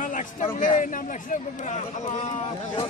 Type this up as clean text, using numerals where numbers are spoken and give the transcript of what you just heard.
Nam lakhinanggo.